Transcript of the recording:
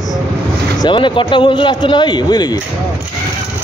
ସେମାନେ କଟକ ଭୁବନେଶ୍ୱର ଆସୁଛନ୍ତି ନା ଭାଇ, ବୁଝିଲେ କି?